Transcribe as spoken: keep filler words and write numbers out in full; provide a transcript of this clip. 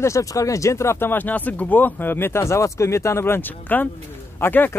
Ishlab chiqargan Gentra avtomashinasi G B O metan, заводской metani bilan chiqqan. Aka.